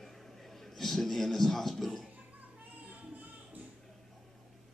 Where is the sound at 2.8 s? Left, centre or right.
Right.